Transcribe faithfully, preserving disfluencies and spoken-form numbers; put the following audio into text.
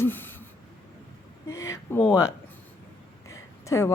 หมวก เธอ